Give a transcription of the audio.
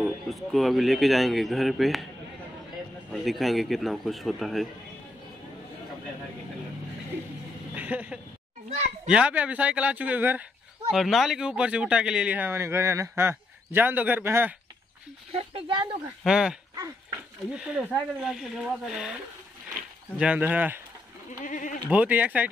उसको अभी लेके जाएंगे घर पे और दिखाएंगे कितना खुश होता है। यहाँ पे अभी साइकिल आ चुके हैं घर और नाले के ऊपर से उठा के ले लिया है हमारे घर, है ना। हाँ जान दो घर पे। हाँ घर पे जान दो। हाँ जान दो। हाँ बहुत ही एक्साइटेड।